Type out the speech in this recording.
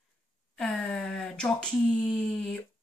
Giochi.